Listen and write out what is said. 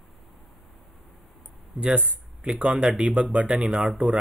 Just click on the debug button in order to